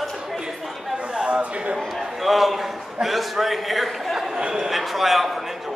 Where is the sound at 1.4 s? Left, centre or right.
Right.